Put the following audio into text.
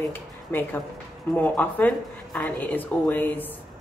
Makeup more often, and it is always